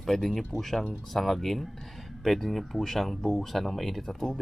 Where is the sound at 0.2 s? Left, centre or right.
Centre.